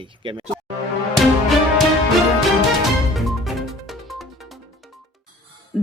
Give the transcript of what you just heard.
Camera.